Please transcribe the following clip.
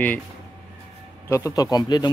Joto to complete.